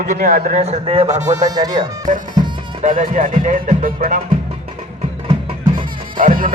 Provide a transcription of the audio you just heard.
पूजनीय आदरणीय श्रद्धेय भागवताचार्य दादाजी आलेले आहेत. दंडवत प्रणाम. अर्जुन.